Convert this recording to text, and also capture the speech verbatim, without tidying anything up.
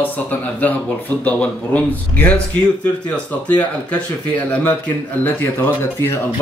خاصة الذهب والفضة والبرونز. جهاز كيو ثلاثين يستطيع الكشف في الأماكن التي يتواجد فيها البشر.